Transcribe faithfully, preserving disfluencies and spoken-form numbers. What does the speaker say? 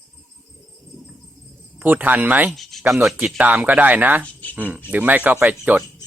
พูดทันไหมกำหนดจิตตามก็ได้นะ อืมหรือไม่ก็ไปจด